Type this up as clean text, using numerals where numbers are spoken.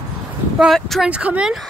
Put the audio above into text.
Right, train's coming.